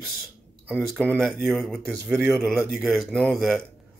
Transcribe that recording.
I'm just coming at you with this video to let you guys know that